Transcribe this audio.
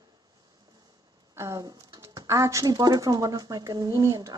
I actually bought it from one of my convenient